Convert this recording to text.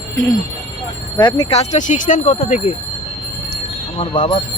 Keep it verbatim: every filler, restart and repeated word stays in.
ভাই, আপনি কাজটা শিখছেন কোথা থেকে? আমার বাবা।